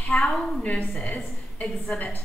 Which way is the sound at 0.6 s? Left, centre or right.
Left.